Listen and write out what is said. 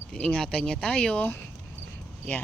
Ingatan niya tayo. Yan.